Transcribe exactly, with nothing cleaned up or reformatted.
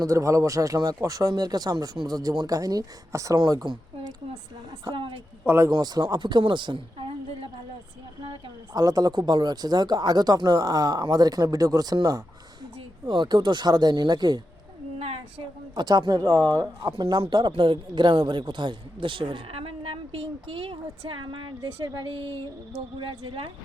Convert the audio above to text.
আপনাদের ভালোবাসা আসলাম এক অসহায় মেয়ের কাছে, আমরা শুনবো তার জীবন কাহিনী। আসসালামু আলাইকুম। ওয়ালাইকুম আসসালাম। আসসালামু আলাইকুম। ওয়ালাইকুম আসসালাম। আপু কেমন আছেন? আলহামদুলিল্লাহ ভালো আছি, আপনারা কেমন আছেন? আল্লাহ তাআলা খুব ভালো রাখছে। যাই হোক, আগে তো আপনার আহ, আমাদের এখানে ভিডিও করেছেন না? জি। আহ, কেউ তো সাড়া দেয়নি নাকি? না, সেরকম তো। আচ্ছা, আপনার আহ, আপনার নামটা আর আপনার গ্রামের বাড়ি কোথায়, দেশের বাড়ি? আমার নাম পিঙ্কি, হচ্ছে আমার দেশের বাড়ি বগুড়া জেলা।